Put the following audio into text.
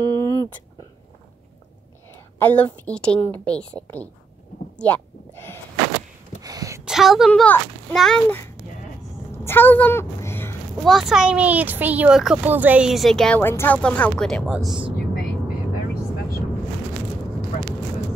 I love eating, basically. Yeah. Tell them what, Nan? Yes. Tell them what I made for you a couple days ago and tell them how good it was. You made me a very special breakfast.